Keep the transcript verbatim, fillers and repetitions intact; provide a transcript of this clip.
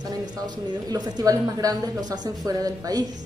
Están en Estados Unidos y los festivales más grandes los hacen fuera del país.